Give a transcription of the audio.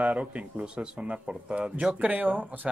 Raro que incluso es una portada Yo distinta. creo, o sea,